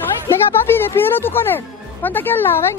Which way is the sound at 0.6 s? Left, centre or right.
Left.